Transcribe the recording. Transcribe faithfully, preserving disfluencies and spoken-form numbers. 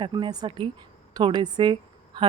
टाकण्यासाठी थोडेसे.